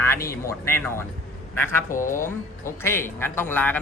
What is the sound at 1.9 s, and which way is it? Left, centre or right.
Speech, left.